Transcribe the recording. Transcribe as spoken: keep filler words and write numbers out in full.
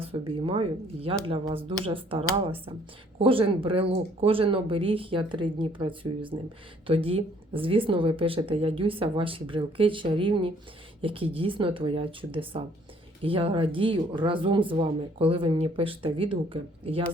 Обіймаю. Я для вас дуже старалася. Кожен брелок, кожен оберіг, я три дні працюю з ним. Тоді, звісно, ви пишете: "Ядюся, ваші брелки чарівні, які дійсно творять чудеса". І я радію разом з вами, коли ви мені пишете відгуки. Я